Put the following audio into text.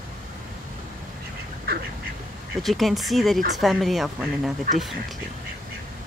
But you can see that it's family of one another, definitely.